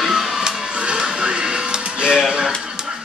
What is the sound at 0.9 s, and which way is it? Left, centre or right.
Music, right.